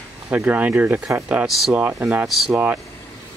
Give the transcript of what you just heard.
A grinder to cut that slot and that slot.